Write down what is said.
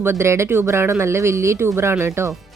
സുഭദ്രയുടെ ട്യൂബറാണ്, നല്ല വലിയ ട്യൂബറാണ് കേട്ടോ.